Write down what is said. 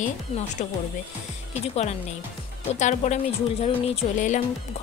নষ্ট করবে, কিছু করার নেই। তো তারপরে আমি ঝুলঝাড়ু নিয়ে চলে এলাম।